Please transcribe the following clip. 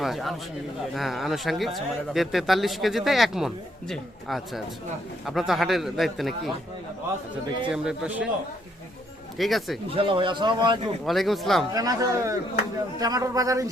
হ্যাঁ, আনুষঙ্গিক 43 কেজিতে 1 মণ। জি। আচ্ছা আচ্ছা, আপনার তো হাটের দায়িত্ব নাকি? আচ্ছা, দেখছি আমরা এই পাশে। ঠিক আছে। ইনশাআল্লাহ ভাই, আসসালামু আলাইকুম। ওয়ালাইকুম আসসালাম। টমাটোর বাজার।